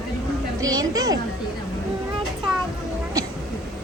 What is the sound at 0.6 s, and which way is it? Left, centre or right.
Speech, centre.